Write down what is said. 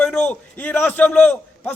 ఈ రాష్ట్రంలో.